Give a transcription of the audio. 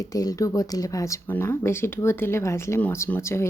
তেল ডুবো তেলে ভাজবো না, বেশি ডুবো তেলে ভাজলে মচমচে হয়ে।